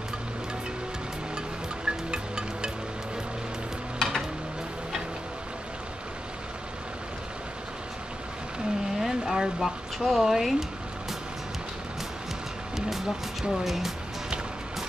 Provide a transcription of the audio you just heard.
And our bok choy. We have bok choy.